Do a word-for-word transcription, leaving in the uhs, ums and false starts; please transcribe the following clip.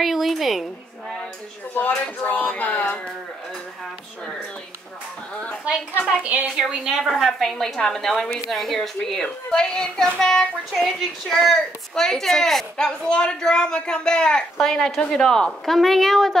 Are you leaving? It's a lot of drama. A half shirt. Literally drama. Clayton, come back in here. We never have family time, and the only reason they're here is for you. Clayton, come back. We're changing shirts. Clayton, like, that was a lot of drama. Come back. Clayton, I took it off. Come hang out with